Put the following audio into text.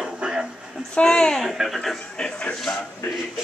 I'm sad. Significant and cannot be.